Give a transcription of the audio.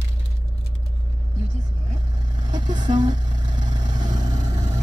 유지수의 해피송.